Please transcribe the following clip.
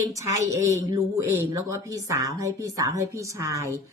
งใช้เองรู้เอง แล้วก็พี่สาวให้พี่สาวให้พี่ชาย